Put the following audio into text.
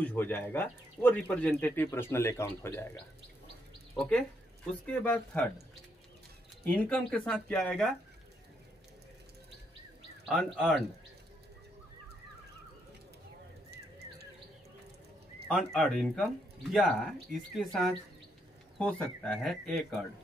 हो जाएगा, वो representative personal account हो जाएगा। ओके, उसके बाद थर्ड, इनकम के साथ क्या आएगा? Unearned income, या इसके साथ हो सकता है एकर्ड।